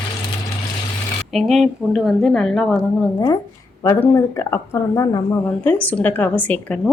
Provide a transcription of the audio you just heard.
வெங்காயம் பூண்டு வந்து நல்லா வதங்கணுங்க. வதங்கினதுக்கு அப்புறம் தான் நம்ம வந்து சுண்டைக்காவை சேர்க்கணும்.